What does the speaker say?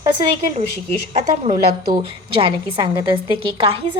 असं देखील ऋषिकेश आता म्हणू लागतो. जानकी सांगत असते की काही.